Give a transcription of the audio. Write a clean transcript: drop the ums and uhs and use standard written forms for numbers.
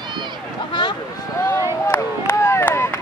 Uh-huh.